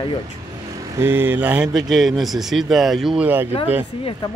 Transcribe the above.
Y la gente que necesita ayuda, que claro que sí, estamos.